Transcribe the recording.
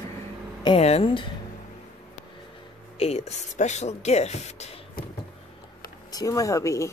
And a special gift to my hubby.